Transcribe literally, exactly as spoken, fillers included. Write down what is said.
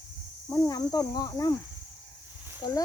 มันงำต้นเงาะน้ำก็เลย